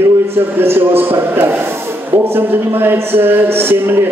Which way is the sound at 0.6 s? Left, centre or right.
Right.